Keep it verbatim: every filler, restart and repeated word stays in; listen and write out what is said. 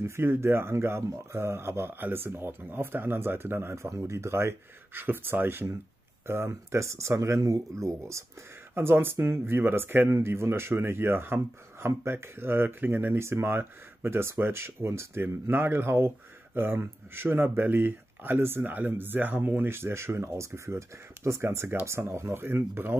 Viel der Angaben, äh, aber alles in Ordnung. Auf der anderen Seite dann einfach nur die drei Schriftzeichen äh, des Sanrenmu-Logos. Ansonsten, wie wir das kennen, die wunderschöne hier Hump, Humpback-Klinge, nenne ich sie mal, mit der Swedge und dem Nagelhau. Ähm, schöner Belly, alles in allem sehr harmonisch, sehr schön ausgeführt. Das Ganze gab es dann auch noch in Braun.